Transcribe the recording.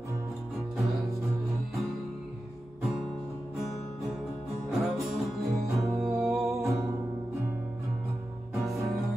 Have to leave. I will go if you're.